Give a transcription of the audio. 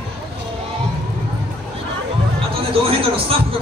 あとね、どの辺だろう、スタッフが。